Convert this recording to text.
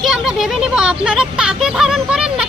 কি আমরা ভেবে নিব আপনারা তাকে ধারণ করেন না?